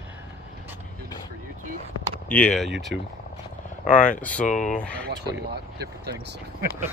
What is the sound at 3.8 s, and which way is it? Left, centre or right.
Speech, left.